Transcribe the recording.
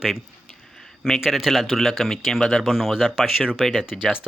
रुपये. मेकर येथे लाल तुरीला कमीत कमी बाजारभाव 9500 रुपये, जास्तीत जास्त.